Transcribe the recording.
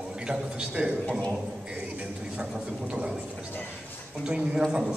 リラックスしてこのイベントに参加することができました。本当に皆さんの。